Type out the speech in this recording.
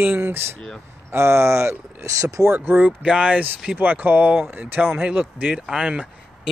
Support group, guys, people I call and tell them, hey, look, dude, I'm